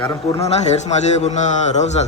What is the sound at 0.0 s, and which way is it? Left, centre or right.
A man's voice, centre.